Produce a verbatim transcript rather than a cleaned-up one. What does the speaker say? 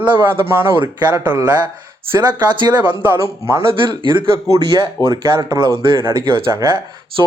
விதமான ஒரு கேரக்டரில் சில காட்சிகளே வந்தாலும் மனதில் இருக்கக்கூடிய ஒரு கேரக்டரில் வந்து நடிக்க வச்சாங்க. ஸோ.